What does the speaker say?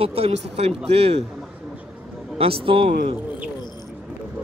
Time, instant te. Instant.